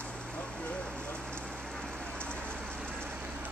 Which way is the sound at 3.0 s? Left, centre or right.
Right.